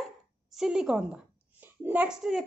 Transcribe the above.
Silicon the. Next.